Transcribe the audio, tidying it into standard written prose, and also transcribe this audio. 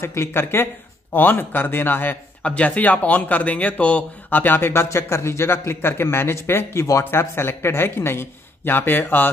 से क्लिक करके ऑन कर देना है। अब जैसे ही आप ऑन कर देंगे तो आप यहाँ पे एक बार चेक कर लीजिएगा क्लिक करके मैनेज पे कि व्हाट्सएप सेलेक्टेड है कि नहीं। यहाँ पे